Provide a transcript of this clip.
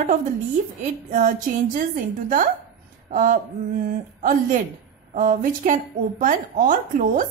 Of the leaf, it changes into the a lid which can open or close.